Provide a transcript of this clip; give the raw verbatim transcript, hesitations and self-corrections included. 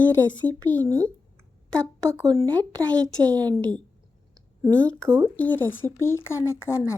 ఈ రెసిపీని తప్పకుండా ట్రై చేయండి. మీకు ఈ రెసిపీ కనుక.